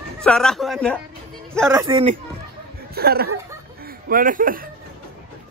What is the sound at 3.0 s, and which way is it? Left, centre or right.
Speech, right.